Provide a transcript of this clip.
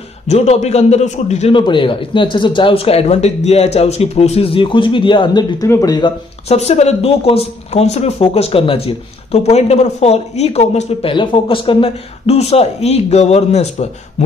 जो टॉपिक अंदर है उसको डिटेल में पढ़िएगा इतने अच्छे से, चाहे उसका एडवांटेज दिया है, चाहे उसकी प्रोसेस दी है, कुछ भी दिया, अंदर डिटेल में पढ़िएगा। सबसे पहले दो कॉन्सेप्ट पे फोकस करना चाहिए। तो point number 4, e commerce पे पहले फोकस करना है, दूसरा ई गवर्नेंस पर।